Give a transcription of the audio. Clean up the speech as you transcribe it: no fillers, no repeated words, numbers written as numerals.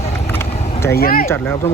ใจเย็นจัดแล้วครับท่าน